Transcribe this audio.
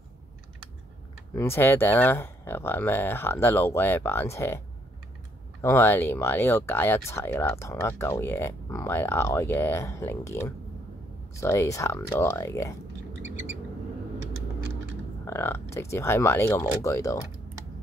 咁車頂呢，有塊咩行得路軌嘅板車，咁係連埋呢個架一齊噶啦，同一嚿嘢，唔係額外嘅零件，所以拆唔到落嚟嘅。係啦，直接喺埋呢個模具度。